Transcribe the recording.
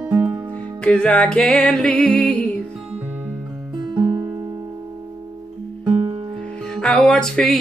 'Cause I can't leave. I watch for